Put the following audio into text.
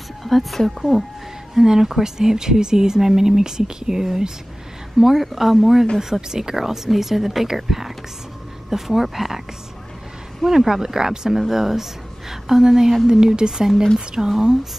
Oh, that's so cool. And then of course they have Twosies, my mini Mixie Qs. More of the Flipsy Girls. And these are the bigger packs, the 4 packs. I'm gonna probably grab some of those. Oh, and then they have the new Descendants dolls.